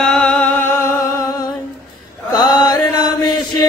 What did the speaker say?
কার নামে সে।